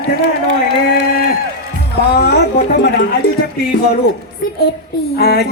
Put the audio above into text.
จะน่าหน่อยแน่ ป๊าด บ่ธรรมดา อายุจักปีก่อลูก 11 ปี อา